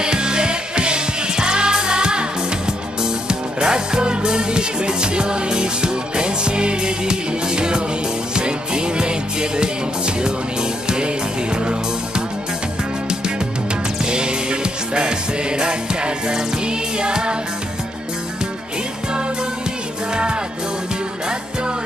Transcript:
Per chi ama. Raccolgo indiscrezioni su pensieri ed illusioni, sentimenti ed emozioni che dirò. E stasera a casa mia il tono misurato di un attore.